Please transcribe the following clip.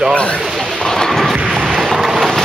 Off.